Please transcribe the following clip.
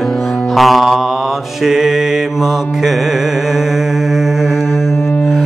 হাসি মুখে।